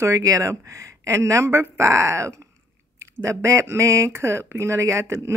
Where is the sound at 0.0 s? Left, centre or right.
Right.